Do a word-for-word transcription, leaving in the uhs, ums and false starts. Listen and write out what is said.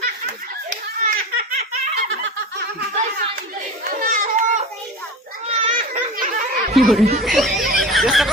চেষ্টা।